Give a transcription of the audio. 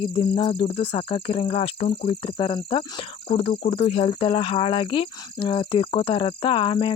ದಿನ ದುಡಿದು ಸಾಕಾಗಿರಂಗಿಲ್ಲ, ಅಷ್ಟೊಂದು ಕುಡಿತಿರ್ತಾರಂತ. ಕುಡಿದು ಕುಡಿದು ಹೆಲ್ತೆಲ್ಲ ಹಾಳಾಗಿ ತೀರ್ಕೋತಾರಂತ. ಆಮ್ಯಾಗ.